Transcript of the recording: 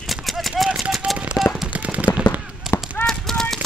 That's right.